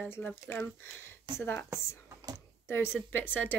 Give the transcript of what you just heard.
Love them. So those are the bits that are